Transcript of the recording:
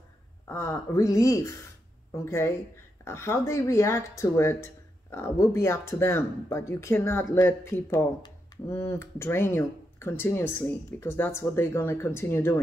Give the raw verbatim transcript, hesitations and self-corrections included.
uh, relief, okay? Uh, how they react to it uh, will be up to them, but you cannot let people mm, drain you continuously, because that's what they're gonna continue doing.